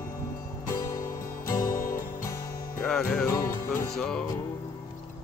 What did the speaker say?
God help us all.